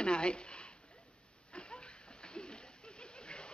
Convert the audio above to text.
And I.